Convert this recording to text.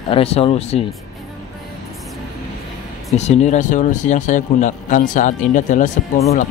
Resolusi. Di sini resolusi yang saya gunakan saat ini adalah 1080